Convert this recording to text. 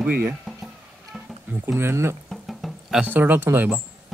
සුපිරි ඈ. මුකුණු යන්න ඇස් වලටත් හොඳයි බං.